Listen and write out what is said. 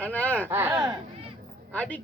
அண்ணா, அடி.